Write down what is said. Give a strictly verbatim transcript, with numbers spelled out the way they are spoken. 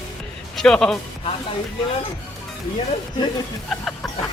ચો. ખાતા ઈ જ લેવાનું. અહીંયા જ છે.